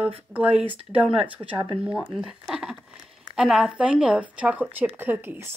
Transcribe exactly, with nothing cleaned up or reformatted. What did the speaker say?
Glazed donuts, which I've been wanting. And a thing of chocolate chip cookies.